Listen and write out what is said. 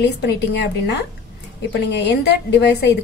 release பண்ணிட்டீங்க அப்படின்னா இப்போ நீங்கள் எந்த டிவைஸை இது